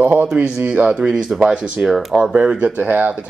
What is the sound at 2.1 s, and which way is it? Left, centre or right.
Speech, centre.